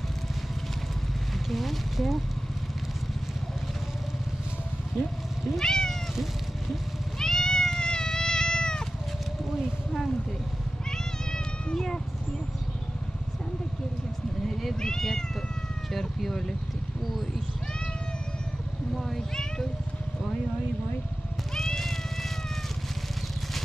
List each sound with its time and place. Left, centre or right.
1.5 s speech: centre
5.6 s cat: centre
7.2 s cat: centre
10.9 s cat: centre
14.4 s cat: centre
14.8 s cat: centre
19.0 s cat: centre
21.5 s cat: centre